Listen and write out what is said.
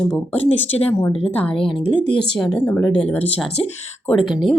പോകും. ഒരു നിശ്ചിത എമൗണ്ടിന് താഴെയാണെങ്കിൽ തീർച്ചയായിട്ടും നമ്മൾ ഡെലിവറി ചാർജ് കൊടുക്കേണ്ടിയും.